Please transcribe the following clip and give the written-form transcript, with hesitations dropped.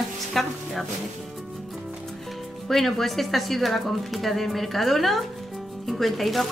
Pescado que se va a poner aquí. Bueno, pues esta ha sido la comprita del Mercadona, 52.